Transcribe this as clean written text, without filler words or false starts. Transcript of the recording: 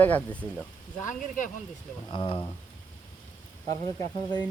কাজ দিছিল। জাহাঙ্গীরকে ফোন দিছিল। তারপরে কি আপনারা?